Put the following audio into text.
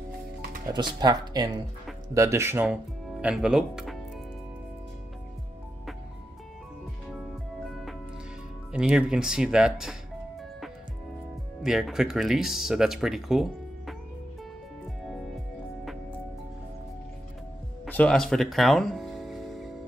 That was packed in the additional envelope. And here we can see that they are quick release, so that's pretty cool. So as for the crown,